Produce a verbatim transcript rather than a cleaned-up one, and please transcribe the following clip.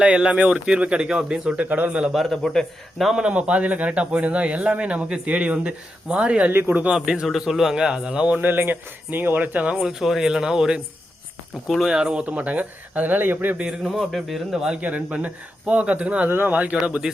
எல்லாமே ஒரு தீர்வு கிடைக்கும் அப்படின்னு சொல்லிட்டு கடவுள் மேலே பாரத்தை போட்டு நாம நம்ம பாதையில் கரெக்டாக போயிட்டு இருந்தா எல்லாமே நமக்கு தேடி வந்து வாரி அள்ளி கொடுக்கும் அப்படின்னு சொல்லிட்டு சொல்லுவாங்க. அதெல்லாம் ஒன்றும் இல்லைங்க. நீங்கள் உழைச்சாதான் உங்களுக்கு சோறு, இல்லைன்னா ஒரு கூழும் யாரும் ஊற்ற மாட்டாங்க. அதனால எப்படி எப்படி இருக்கணுமோ அப்படி எப்படி இருந்து வாழ்க்கையை ரன் பண்ணு போக கற்றுக்கணும். அதுதான் வாழ்க்கையோட புத்தி.